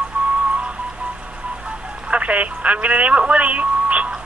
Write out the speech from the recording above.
Okay, I'm gonna name it Woody.